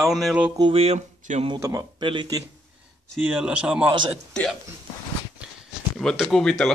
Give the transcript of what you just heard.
On elokuvia. Siellä on muutama pelikin siellä samaa settiä. Voitte kuvitella.